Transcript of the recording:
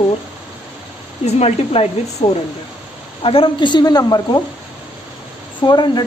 Is multiplied with 400। अगर हम किसी भी नंबर को 400।